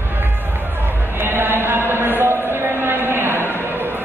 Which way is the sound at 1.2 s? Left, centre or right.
Right.